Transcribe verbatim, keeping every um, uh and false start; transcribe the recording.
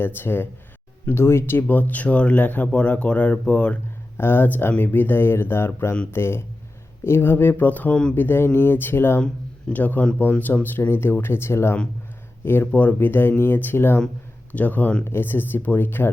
গেছে। দুইটি বছর লেখাপড়া করার পর আজ আমি বিদায়ের দ্বার প্রান্তে। এভাবে প্রথম বিদায় নিয়েছিলাম যখন পঞ্চম শ্রেণীতে উঠেছিলাম। এরপর বিদায় নিয়েছিলাম যখন এসএসসি পরীক্ষা।